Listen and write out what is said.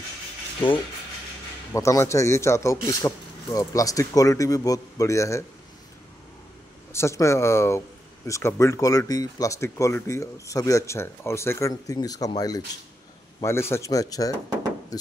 तो बताना चाहिए, ये चाहता हूँ कि इसका प्लास्टिक क्वालिटी भी बहुत बढ़िया है सच में। इसका build quality, plastic quality सभी अच्छा है। और सेकंड थिंग, इसका माइलेज सच में अच्छा है।